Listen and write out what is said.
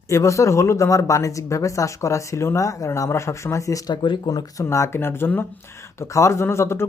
এবছর হলুদ আমার বাণিজ্যিকভাবে চাষ করা ছিল না, কারণ আমরা সবসময় চেষ্টা করি কোনো কিছু না কেনার জন্য। তো খাওয়ার জন্য যতটুকু।